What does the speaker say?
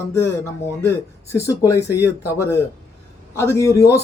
வந்து நம்ம வந்து சிசு கொலை செய்ய தவறு. அதுக்கு இவர்.